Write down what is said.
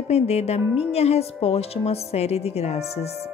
Depender da minha resposta uma série de graças.